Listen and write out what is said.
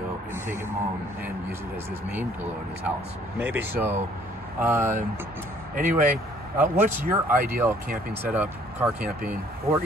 And take it home and use it as his main pillow in his house. Maybe. So, anyway, what's your ideal camping setup, car camping, or